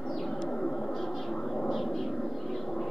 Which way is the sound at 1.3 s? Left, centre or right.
Left.